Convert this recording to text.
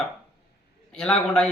ఎలాగుండాయి.